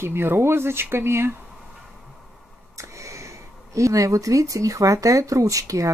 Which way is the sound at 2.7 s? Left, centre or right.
Right.